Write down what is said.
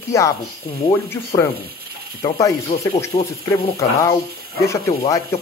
Quiabo com molho de frango. Então tá aí, se você gostou, se inscreva no canal, deixa teu like, teu